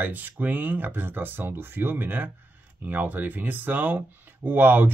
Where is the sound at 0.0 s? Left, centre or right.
Right.